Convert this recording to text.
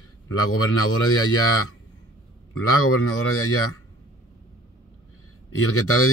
La gobernadora de allá, la gobernadora de allá, y el que está de